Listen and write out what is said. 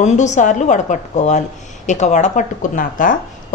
2 సార్లు వడపట్టుకోవాలి. ఇక వడపట్టుకున్నాక